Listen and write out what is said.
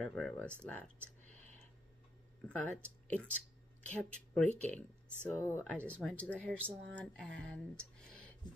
Whatever was left. But it kept breaking. So I just went to the hair salon and